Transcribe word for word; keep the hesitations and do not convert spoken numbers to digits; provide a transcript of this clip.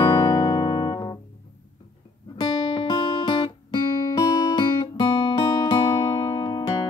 (no speech)